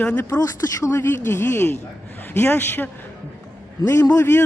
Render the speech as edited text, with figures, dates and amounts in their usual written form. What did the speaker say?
Я не просто чоловік гей. Я ще неймовірно.